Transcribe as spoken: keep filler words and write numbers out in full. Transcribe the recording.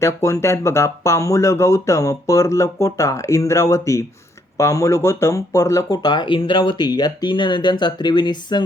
त्या कोणत्या आहेत बघा, पामुल गौतम, पर्लकोटा, इंद्रावती. पामुल गौतम, पर्लकोटा, इंद्रावती या तीन नद्यांचा त्रिवेणी संगम.